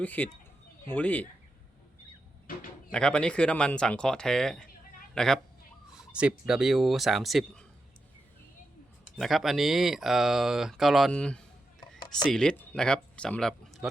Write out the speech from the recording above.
Liqui Moly นะครับ อันนี้คือน้ำมันสังเคราะห์แท้ นะครับ 10W 30นะครับ อันนี้ แกลลอน 4 ลิตรนะครับสำหรับรถ